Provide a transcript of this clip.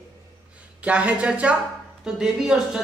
क्या है चर्चा? तो देवी और।